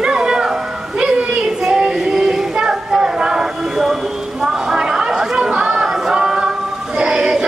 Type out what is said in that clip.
दिल्लीचेही तख्त राखतो महाराष्ट्र माझा. जय.